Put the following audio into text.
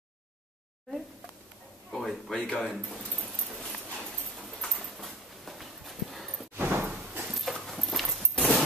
Oi, where you going?